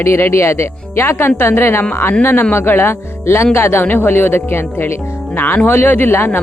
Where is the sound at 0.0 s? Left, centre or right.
Left.